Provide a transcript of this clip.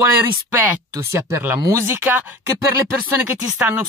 Vuole rispetto sia per la musica che per le persone che ti stanno.